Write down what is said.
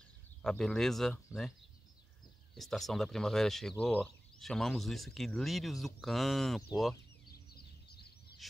A beleza, né? Estação da primavera chegou, ó. Chamamos isso aqui lírios do campo, ó.